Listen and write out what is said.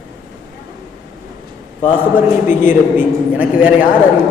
ஃபஅக்பர்னி பிஹி ரப்பி, எனக்கு வேற யார் அறிவிப்பார்?